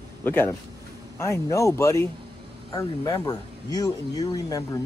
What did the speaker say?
Look at him. I know, buddy. I remember you and you remember me.